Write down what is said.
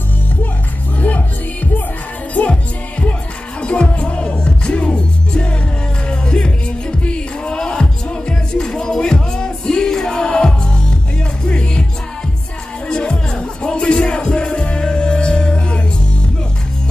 What? I'm gonna hold you down. Yeah, it can be hard, long as you roll with us. We are. Hey, yo, P. Hey, yo, hold me down, baby. Look.